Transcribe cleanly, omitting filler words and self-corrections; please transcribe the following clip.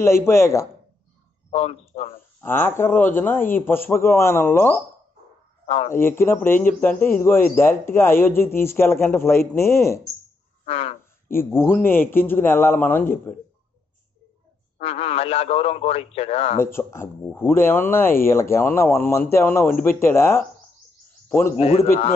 అయిపోయాక ఆఖరి రోజున ఈ పుష్పక విమానంలో ఎక్కినప్పుడు ఏం చెప్తా అంటే, ఇదిగో డైరెక్ట్గా అయోధ్యకి తీసుకెళ్ళకంటే ఫ్లైట్ని ఈ గుహుణ్ణి ఎక్కించుకుని వెళ్ళాలి మనం అని చెప్పాడు. మళ్ళీ ఆ గౌరవం కూడా ఇచ్చాడు. మరి ఆ గుహుడు ఏమన్నా వీళ్ళకి ఏమన్నా 1 month ఏమన్నా వండి పెట్టాడా? పోనీ గుహుడు పెట్టిన.